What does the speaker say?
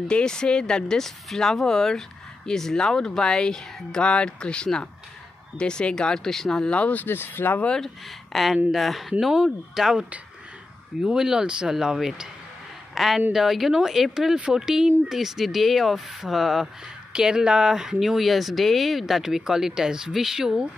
They say that this flower is loved by God Krishna. They say God Krishna loves this flower, and no doubt you will also love it. And you know, April 14th is the day of Kerala New Year's Day that we call it as Vishu.